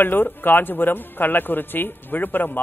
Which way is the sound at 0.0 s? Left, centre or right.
Left.